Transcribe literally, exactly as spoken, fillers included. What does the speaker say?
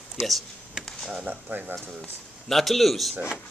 Yes. Uh, not playing not to lose. Not to lose. So.